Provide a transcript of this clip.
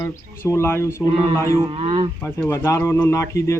શું લાવ્યું, શું ન લાવ્યું, પછી વધારોનું નાખી દે.